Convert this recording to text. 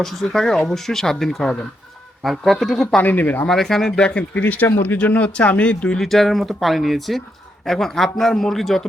অসুস্থ থাকে অবশ্যই 7 দিন খাওয়াবেন। আর কতটুকু পানি নেবেন, আমার এখানে দেখেন 30টা মুরগির জন্য হচ্ছে আমি 2 লিটারের মতো পানি নিয়েছি। এখন আপনার মুরগি যত